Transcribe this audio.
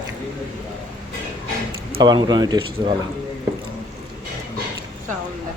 খাবার মোটামুটি টেস্ট হচ্ছে ভালো। চাউল।